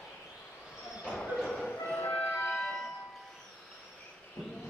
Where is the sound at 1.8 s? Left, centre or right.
Left.